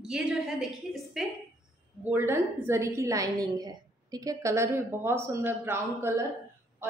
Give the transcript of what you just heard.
ये जो है देखिए इस पर गोल्डन जरी की लाइनिंग है, ठीक है। कलर भी बहुत सुंदर ब्राउन कलर। और